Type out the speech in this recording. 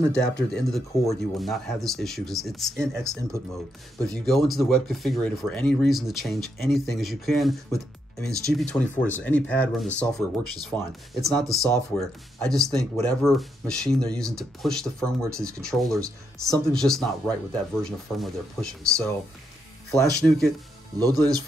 Adapter at the end of the cord, you will not have this issue because it's in X input mode. But if you go into the web configurator for any reason to change anything, as you can with, I mean, it's GP2040, so any pad running the software works just fine. It's not the software. I just think whatever machine they're using to push the firmware to these controllers, something's just not right with that version of firmware they're pushing. So flash nuke it, load the latest.